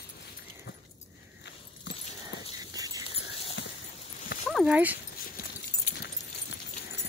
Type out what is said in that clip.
Come on, guys.